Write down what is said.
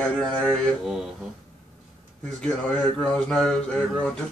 Area. Mm-hmm. He's getting on Erick Rowan's nerves. Erick Rowan.